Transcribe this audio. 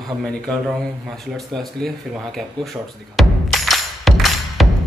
अब मैं निकल रहा हूँ martial arts class के लिए, फिर वहाँ के आपको शॉर्ट्स दिखाता हूँ।